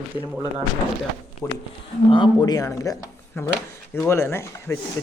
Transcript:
മുകളിൽ കാണുന്ന പൊടി, ആ പൊടിയാണെങ്കിൽ നമ്മൾ ഇതുപോലെ തന്നെ വെച്ച്.